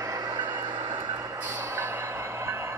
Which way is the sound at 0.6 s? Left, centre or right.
Right.